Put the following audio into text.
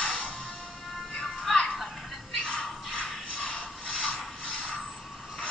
You cried like a.